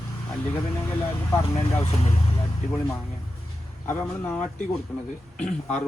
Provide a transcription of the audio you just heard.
മല്ലിക പിന്നെ എല്ലാവർക്കും പറഞ്ഞതിന്റെ ആവശ്യമൊന്നുമില്ല, നല്ല അടിപൊളി മാങ്ങയാണ്. അപ്പോൾ നമ്മൾ നാട്ടി കൊടുക്കുന്നത്.